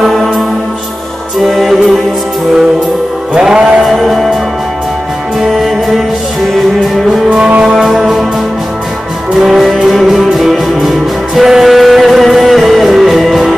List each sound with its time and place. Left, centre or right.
0.0 s music: centre
1.4 s music: centre
3.3 s music: centre
3.8 s music: centre
5.4 s music: centre
7.2 s music: right
7.7 s music: centre
9.3 s music: centre